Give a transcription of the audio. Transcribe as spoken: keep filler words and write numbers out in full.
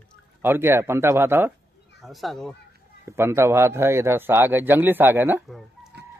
और क्या है? पंता भात और और साग हो। पंता भात है, इधर साग है, जंगली साग है ना। हाँ।